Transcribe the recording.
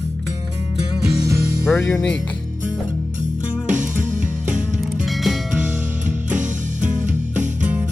Very unique.